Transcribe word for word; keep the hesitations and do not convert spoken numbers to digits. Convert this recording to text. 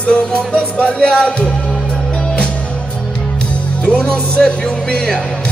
Mondo sbagliato, tu non sei più mia.